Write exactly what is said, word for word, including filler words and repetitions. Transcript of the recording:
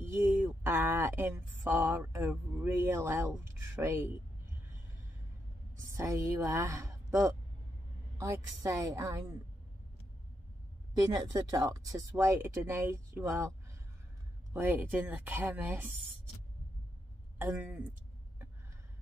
You are in for a real old treat. So you are. But like I say, I'm been at the doctor's, waited an age, well, waited in the chemist, and